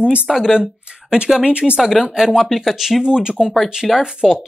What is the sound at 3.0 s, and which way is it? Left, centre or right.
Speech, right.